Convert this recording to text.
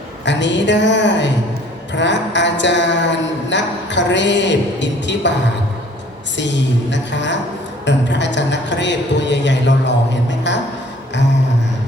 อันนี้ได้ พระอาจารย์นคเรศอินทิบาท ซีลนะคะพระอาจารย์นคเรศตัวใหญ่ๆหล่อๆเห็นไหมคะ